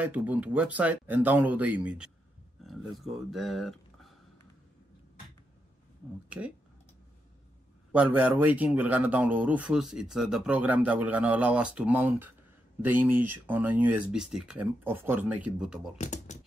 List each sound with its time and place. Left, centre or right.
0.0 s speech: centre
6.2 s speech: centre
7.9 s speech: centre
16.0 s speech: left